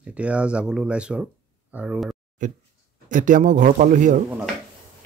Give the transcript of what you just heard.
এতিয়া যাবলৈ ওলাইছোঁ আৰু এতিয়া মই ঘৰ পালোহি আৰু।